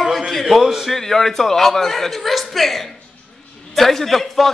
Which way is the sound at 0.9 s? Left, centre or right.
Centre.